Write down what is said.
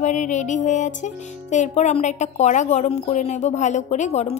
Ready হয়ে আছে। তো এরপর আমরা একটা কড়া গরম করে নেব, ভালো করে গরম।